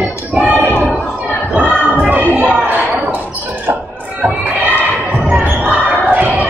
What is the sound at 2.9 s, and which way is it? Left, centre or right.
Basketball bounce, right.